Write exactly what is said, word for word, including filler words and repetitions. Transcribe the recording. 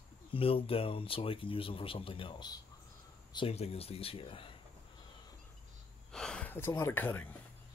Milled down so I can use them for something else. Same thing as these here. That's a lot of cutting.